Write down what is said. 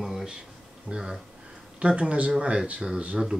Да. Так и называется, задумалась.